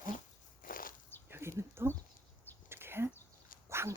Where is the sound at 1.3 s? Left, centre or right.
Right.